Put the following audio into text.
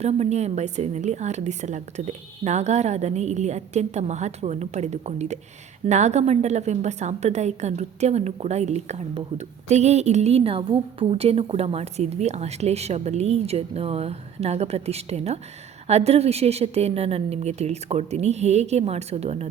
ಸುಬ್ರಹ್ಮಣ್ಯ ಎಂಬ ಹೆಸರಿನಲ್ಲಿ ಆರಾಧಿಸಲಾಗುತ್ತದೆ. ನಾಗಾರಾಧನೆ ಇಲ್ಲಿ ಅತ್ಯಂತ ಮಹತ್ವವನ್ನು ಪಡೆದುಕೊಂಡಿದೆ. ನಾಗಮಂಡಲವೆಂಬ ಸಾಂಪ್ರದಾಯಿಕ ನೃತ್ಯವನ್ನು ಕೂಡ ಇಲ್ಲಿ ಕಾಣಬಹುದು. ಜೊತೆಗೆ ಇಲ್ಲಿ ನಾವು ಪೂಜೆನೂ ಕೂಡ ಮಾಡಿಸಿದ್ವಿ, ಆಶ್ಲೇಷ ಬಲಿ, ನಾಗಪ್ರತಿಷ್ಠೆನ. ಅದರ ವಿಶೇಷತೆಯನ್ನು ನಾನು ನಿಮಗೆ ತಿಳಿಸ್ಕೊಡ್ತೀನಿ, ಹೇಗೆ ಮಾಡಿಸೋದು ಅನ್ನೋದು.